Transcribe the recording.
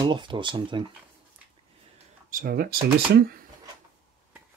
Loft or something. So that's a listen.